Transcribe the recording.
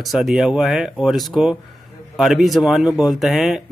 नक्शा दिया हुआ है और इसको अरबी ज़बान में बोलते हैं।